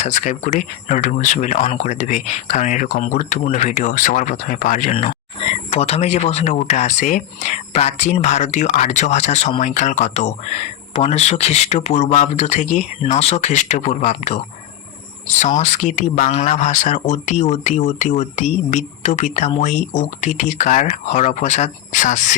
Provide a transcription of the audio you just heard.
Subscribe করে notification bell on করে দেবে, কারণ এরকম গুরুত্বপূর্ণ ভিডিও সবার প্রথমে পাওয়ার জন্য। প্রথমে যে প্রশ্নটা উঠে আসে, প্রাচীন ভারতীয় আর্য ভাষার সময়কাল কত? 1500 খ্রিস্টপূর্বাব্দ থেকে 900 খ্রিস্টপূর্বাব্দ। সংস্কৃতি বাংলা ভাষার অতি অতি অতি অতি বৃত্ত পিতামহী উক্তিটি কার? হরপ্রসাদ শাস্ত্রী।